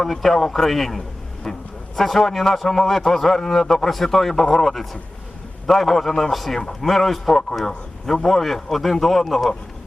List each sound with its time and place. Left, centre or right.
0.0 s a man's voice: centre
6.6 s a man's voice: centre
6.9 s a man's voice: centre